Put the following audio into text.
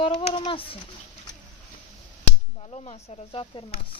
বড় বড় মাছ, ভালো মাছ আর জাতের মাছ।